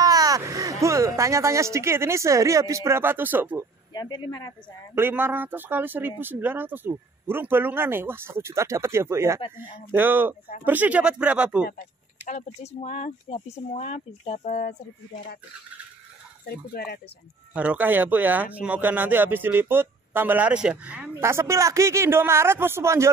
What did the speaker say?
Bu, tanya-tanya sedikit, ini sehari habis berapa tusuk, Bu? Ya hampir 500-an. 500 kali 1900 tuh. Burung balungan nih. Wah, 1 juta dapat ya, Bu ya. Dapat, Yo, bersih dapat berapa, Bu? Dapat. Kalau bersih semua, habis semua, bisa dapat 1.200. 1.200-an. Barokah ya, Bu ya. Amin. Semoga nanti habis diliput tambah laris ya. Amin. Tak sepi lagi ki Indomaret pos Ponjol.